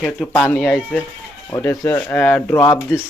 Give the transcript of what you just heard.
একটু পানি আইছে, ওটা হচ্ছে ড্রপ দিচ্ছে।